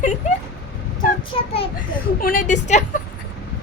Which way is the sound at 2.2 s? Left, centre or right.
Left.